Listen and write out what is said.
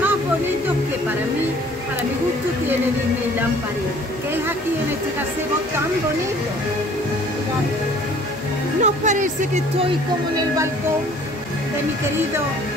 Más bonitos que para mí, para mi gusto, tiene Disneyland París, que es aquí en este gazebo tan bonito. Mirad, ¿no os parece que estoy como en el balcón de mi querido